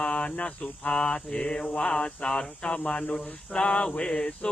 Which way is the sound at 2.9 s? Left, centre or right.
Left.